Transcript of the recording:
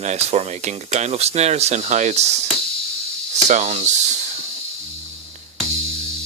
Nice for making kind of snares and hi-hats sounds.